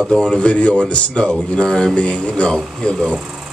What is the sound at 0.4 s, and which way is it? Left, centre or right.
Male singing, left.